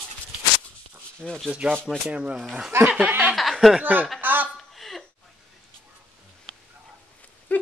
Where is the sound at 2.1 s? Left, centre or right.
Right.